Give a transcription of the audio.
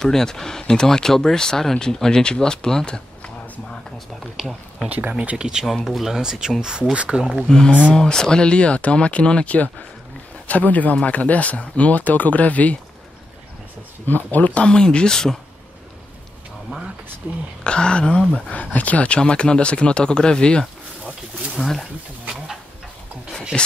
Por dentro. Então aqui é o berçário onde a gente viu as plantas. Ó, as máquinas, os bagulho aqui, ó. Antigamente aqui tinha uma ambulância, tinha um Fusca ambulância. Nossa, olha ali, ó. Tem uma maquinona aqui, ó. Sabe onde eu vi uma máquina dessa? No hotel que eu gravei. Olha o tamanho disso. É uma máquina isso daí. Caramba. Aqui, ó. Tinha uma máquina dessa aqui no hotel que eu gravei, ó. Ó, que brisa essa fita, mano. Como que você